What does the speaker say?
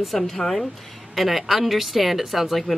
Some time, and I understand it sounds like